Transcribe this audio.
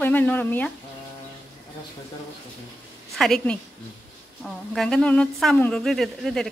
Phaimani norok miya? Sarikni. Oh, hwnkha hwnkhe norokno chamung rok ride?